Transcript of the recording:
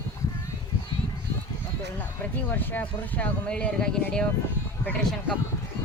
ಮತ್ತು ಪ್ರತಿ ವರ್ಷ ಪುರುಷ ಹಾಗೂ ಮಹಿಳೆಯರಿಗಾಗಿ ನಡೆಯುವ ಫೆಡರೇಷನ್ ಕಪ್.